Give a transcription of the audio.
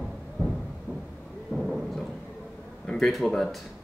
So I'm grateful that